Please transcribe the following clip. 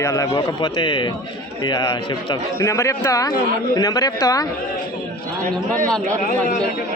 అలా పోకపోతే ఇక చెప్తాం. నీ నెంబర్ చెప్తావా? నీ నెంబర్ చెప్తావా? నెంబర్ నా నోటికి మధ్యలో.